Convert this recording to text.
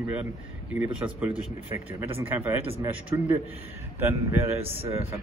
Werden gegen die wirtschaftspolitischen Effekte. Wenn das in keinem Verhältnis mehr stünde, dann wäre es